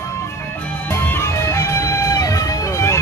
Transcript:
(no speech)